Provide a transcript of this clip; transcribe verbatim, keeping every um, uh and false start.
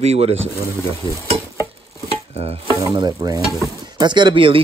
What is it? What have we got here? Uh, I don't know that brand, but that's gotta be a leaf.